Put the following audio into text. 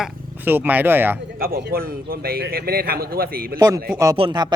สูบใหม่ด้วยเหรอ ครับผมพ่นไปแค่ไม่ได้ทำก็คือว่าสีมัน พ่น อะไร พ่นทับไป